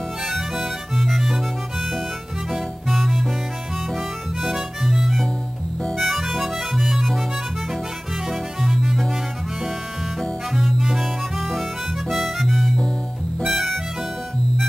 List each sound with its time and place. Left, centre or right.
0.2 s music: centre
3.9 s harmonica: centre
5.9 s music: centre
8.3 s music: centre
10.5 s harmonica: centre